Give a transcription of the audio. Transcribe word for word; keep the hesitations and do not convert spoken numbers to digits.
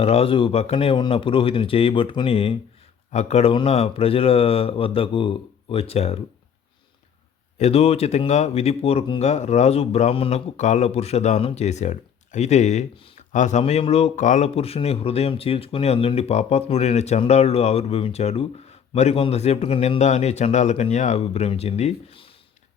రాజు పక్కనే ఉన్న పురోహితుని చేయబట్టుకుని అక్కడ ఉన్న ప్రజల వద్దకు వచ్చారు. యథోచితంగా విధిపూర్వకంగా రాజు బ్రాహ్మణుకు కాలపురుష దానం చేశాడు. అయితే ఆ సమయంలో కాలపురుషుని హృదయం చీల్చుకుని అందుండి పాపాత్ముడైన చండాలుడు ఆవిర్భవించాడు. మరి కొంతసేపటికి నింద అనే చండాల కన్య ఆవిర్భవించింది.